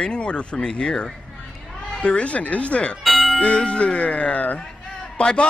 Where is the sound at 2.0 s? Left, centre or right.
Left.